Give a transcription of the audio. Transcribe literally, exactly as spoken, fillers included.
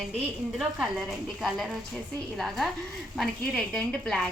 అండి. ఇందులో కలర్ అండి, కలర్ వచ్చేసి ఇలాగా మనకి red and black.